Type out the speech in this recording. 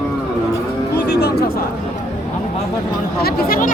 পুঁজি কম চাচা।